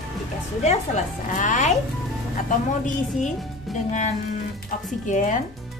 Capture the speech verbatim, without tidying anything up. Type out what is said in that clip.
Jika sudah selesai atau mau diisi dengan oksigen.